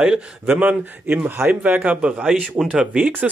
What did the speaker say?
Wenn man im Heimwerkerbereich unterwegs ist.